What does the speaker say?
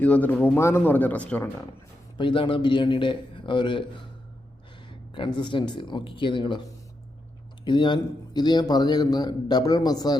ഇത് വന്നിട്ട് റുമാൻ എന്ന് പറഞ്ഞ റെസ്റ്റോറൻറ്റാണ്. അപ്പോൾ ഇതാണ് ബിരിയാണിയുടെ ഒരു കൺസിസ്റ്റൻസി. നോക്കിക്കേ നിങ്ങൾ. ഇത് ഞാൻ പറഞ്ഞേക്കുന്ന ഡബിൾ മസാല.